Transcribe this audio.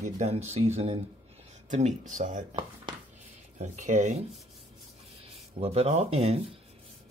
Get done seasoning the meat side. Okay. Rub it all in.